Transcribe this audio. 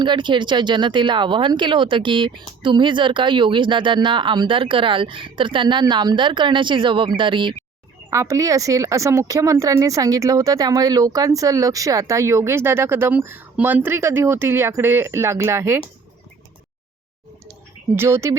गडखेडच्या जनतेला आवाहन केलं होतं की तुम्ही जर का योगेशदादांना आमदार कराल तर त्यांना नामदार करण्याची जबाबदारी आपली असेल, असं मुख्यमंत्र्यांनी सांगितलं होतं. त्यामुळे लोकांचं लक्ष आता योगेशदादा कदम मंत्री कधी होतील याकडे लागलं आहे. ज्योती.